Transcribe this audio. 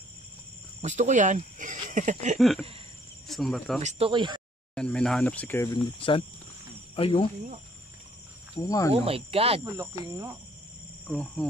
Gusto ko yan. Saan ba to? Gusto ko yan. Yan, may nahanap si Kevin. Saan? Ay, oh. Oo nga, no. Oh my God. Malaki nga. Oho.